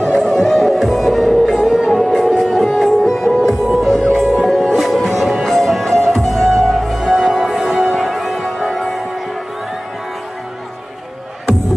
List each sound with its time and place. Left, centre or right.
0.2 s music: centre